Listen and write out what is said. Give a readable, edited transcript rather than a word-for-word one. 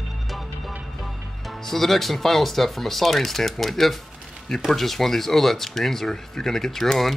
So the next and final step from a soldering standpoint, if you purchase one of these OLED screens, or if you're going to get your own,